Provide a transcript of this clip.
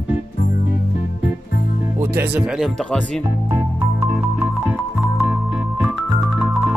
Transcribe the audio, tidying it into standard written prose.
وتعزف عليهم تقاسيم.